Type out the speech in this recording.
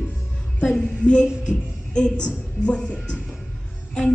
But make it worth it. And